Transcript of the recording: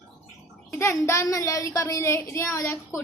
ഇതെന്താണെന്ന് എല്ലാവർക്കും അറിയില്ലേ? ഇത് ഞാൻ ഒരാൾക്ക്.